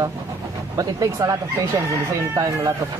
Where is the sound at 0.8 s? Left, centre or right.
Right.